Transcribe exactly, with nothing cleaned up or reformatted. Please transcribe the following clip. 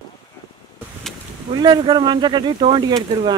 உள்ளே இருக்கிற மஞ்சக்கட்டி தோண்டி எடுத்துருவாங்க.